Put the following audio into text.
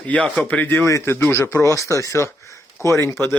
Як оприділити? Дуже просто. Все, корінь.